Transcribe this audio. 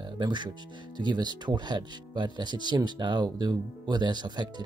bamboo shoots to give us tall hedge, but as it seems now, the weather has affected.